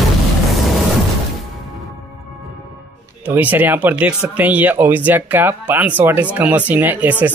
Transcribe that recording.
तो वही सर यहाँ पर देख सकते हैं ये ओइजा का 500 वाटेज का मशीन है, SS।